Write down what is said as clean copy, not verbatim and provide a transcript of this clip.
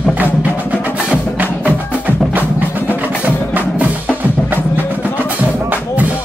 (no speech)